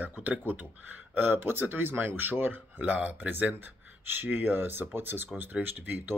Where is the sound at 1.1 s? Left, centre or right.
Right.